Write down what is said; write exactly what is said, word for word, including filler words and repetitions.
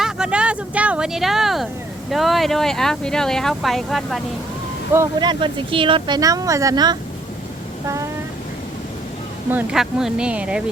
ก่อนเด้อสุมเจ้าวันนี้เด้อโดยโดยอ่ะพี่น้องเอ้ยเฮาไปก่อนวันนี้ โอ้ผู้นั้นเพิ่นสิขี่รถไปนำว่าซั่นเนาะ ป้า หมื่นคักหมื่นแน่ได้พี่